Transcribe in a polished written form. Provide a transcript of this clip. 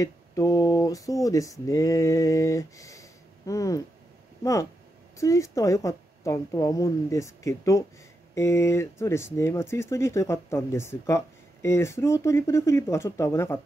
そうですね。うん。まあ、ツイストは良かったとは思うんですけど、そうですね。まあ、ツイストリフト良かったんですが、スロートリプルフリップがちょっと危なかっ